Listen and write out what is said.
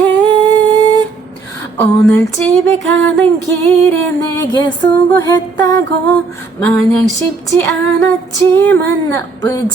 오늘 집에 가는 길에 내게 수고했다고 마냥 쉽지 않았지만 나쁘지.